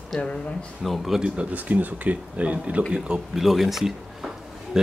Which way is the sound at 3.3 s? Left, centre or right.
Centre.